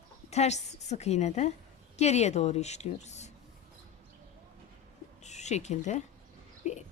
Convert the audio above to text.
Ters sık iğne de geriye doğru işliyoruz. Şu şekilde. Bir